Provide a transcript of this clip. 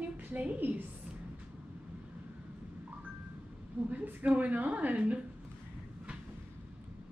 New place. What's going on?